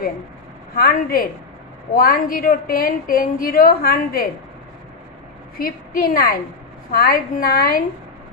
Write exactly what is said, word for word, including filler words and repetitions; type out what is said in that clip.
Hundred, one zero ten ten zero hundred. Fifty nine, five nine.